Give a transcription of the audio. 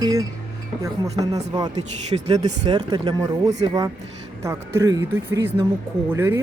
Як можна назвати, чи щось для десерта, для морозива. Так, три йдуть в різному кольорі.